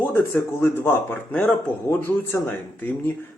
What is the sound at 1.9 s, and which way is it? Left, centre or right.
Speech, left.